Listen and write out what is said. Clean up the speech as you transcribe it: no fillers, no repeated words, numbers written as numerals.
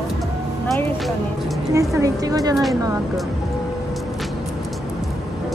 ないですかね。ね、それいちごじゃないの、あくん。